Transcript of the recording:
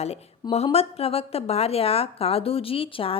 మహమ్మద్ ప్రవక్త భార్య ఖాదూజీ.